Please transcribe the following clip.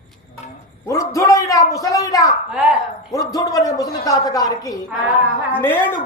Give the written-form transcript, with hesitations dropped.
వృద్ధుడైన ముసలైన వృద్ధుడు అనే ముసలి తాత గారికి నేను.